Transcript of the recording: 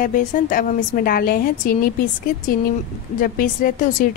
बेसन। तो अब हम इसमें डाले हैं चीनी पीस के। चीनी जब पीस रहे थे उसी।